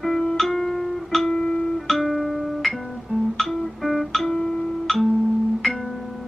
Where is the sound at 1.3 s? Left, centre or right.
Centre.